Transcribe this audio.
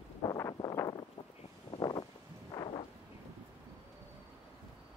(no speech)